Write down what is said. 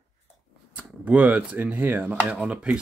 words in here on a piece.